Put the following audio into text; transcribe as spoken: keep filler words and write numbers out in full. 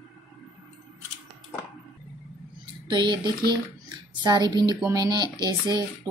तो ये देखिए सारी भिंडी को मैंने ऐसे।